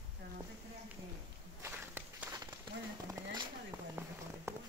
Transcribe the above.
Pero no te creas que... Bueno, en la mañana yo no digo el transporte público.